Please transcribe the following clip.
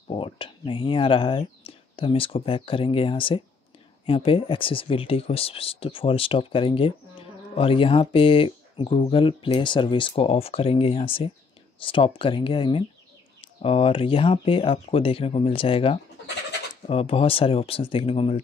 Port नहीं आ रहा है तो हम इसको बैक करेंगे। यहाँ से यहाँ पे एक्सेसिबिलिटी को फॉर स्टॉप करेंगे और यहाँ पे Google play service को ऑफ करेंगे, यहाँ से स्टॉप करेंगे I mean. और यहाँ पे आपको देखने को मिल जाएगा, बहुत सारे ऑप्शंस देखने को मिलते।